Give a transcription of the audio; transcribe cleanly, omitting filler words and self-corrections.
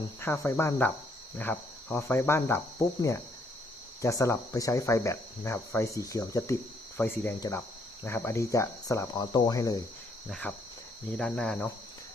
ถ้าไฟบ้านดับนะครับ พอไฟบ้านดับปุ๊บเนี่ย จะสลับไปใช้ไฟแบตนะครับ ไฟสีเขียวจะติด ไฟสีแดงจะดับนะครับ อันนี้จะสลับ auto ให้เลยนะครับ นี่ด้านหน้าเนาะ